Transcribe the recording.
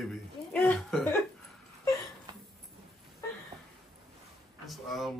Maybe. It's,